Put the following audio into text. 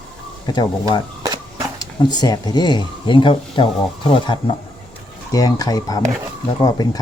เขาเจ้าบอกว่า มันแซ่บแท้เด้ เห็นเขาเจ้าออกโทรทัศน์เนาะ แกงไข่ผำ แล้วก็เป็น